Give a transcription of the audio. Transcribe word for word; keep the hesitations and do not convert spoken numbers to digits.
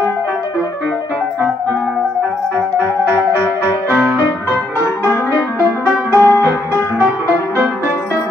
(no speech)